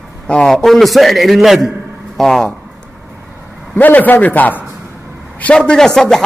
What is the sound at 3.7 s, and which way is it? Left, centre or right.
Speech, left.